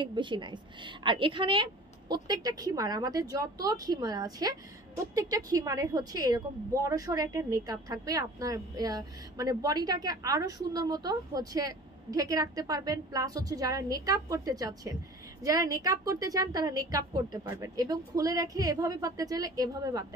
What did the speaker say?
বেশি নাইস। আর এখানে প্রত্যেকটা খিমার, আমাদের যত খিমার আছে প্রত্যেকটা খিমারের হচ্ছে এরকম বড় সড়ো একটা নেকআপ থাকবে। আপনার মানে বডিটাকে আরো সুন্দর মতো হচ্ছে ঢেকে রাখতে পারবেন। প্লাস হচ্ছে যারা নেকআপ করতে চাচ্ছেন, যারা নেকআপ করতে চান তারা নেকআপ করতে পারবেন, এবং খুলে রেখে এভাবে বাঁধতে চাইলে এভাবে বাঁধতে।